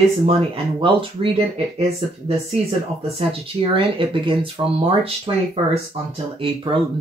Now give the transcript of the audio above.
Is money and wealth reading. It is the season of the Sagittarian. It begins from March 21st until April.